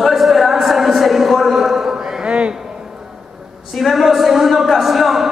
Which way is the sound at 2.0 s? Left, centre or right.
Centre.